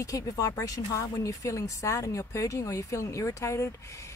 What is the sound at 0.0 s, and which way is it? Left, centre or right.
Speech, left.